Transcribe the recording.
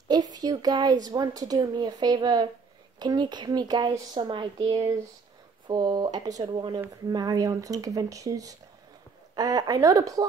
If you guys want to do me a favor, can you give me guys some ideas for episode 1 of Mario and Sonic Adventures? I know the plot.